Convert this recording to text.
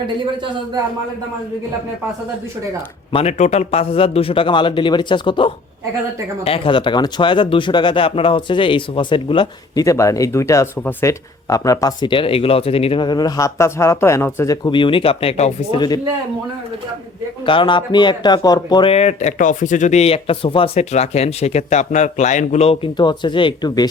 Delivery charge আসবে আর মালের দাম আসবে গেলে আপনার 5200 টাকা। মানে টোটাল 5200 টাকা। মালের ডেলিভারি চার্জ কত? 1000 টাকা মাত্র। 1000 টাকা, মানে 6200 টাকাতে আপনারা হচ্ছে যে এই সোফা সেটগুলো নিতে পারেন। এই দুইটা সোফা সেট আপনার 5 সিটের, এগুলো হচ্ছে যে নিতে পারেন। হাতটা ছাড়া তো এন হচ্ছে যে খুব ইউনিক। আপনি একটা অফিসে যদি বসলে মনে হবে যে আপনি যে কোনো কারণ আপনি একটা কর্পোরেট একটা অফিসে যদি এই একটা সোফা সেট রাখেন, সেক্ষেত্রে আপনার ক্লায়েন্টগুলোও কিন্তু হচ্ছে যে একটু বেশি।